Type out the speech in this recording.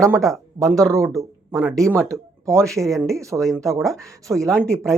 పడమట బందర్ రోడ్డు మన DMart polish area అండి. సో ఇదంతా కూడా. సో ఇలాంటి.